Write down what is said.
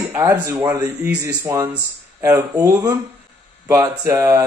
Abs is one of the easiest ones out of all of them, but